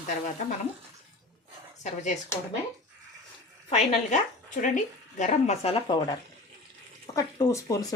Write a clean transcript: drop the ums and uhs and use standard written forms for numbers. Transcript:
తర్వాత మనం సర్వ్ చేసుకోవడమే. ఫైనల్గా చూడండి, గరం మసాలా పౌడర్ ఒక 2 స్పూన్స్.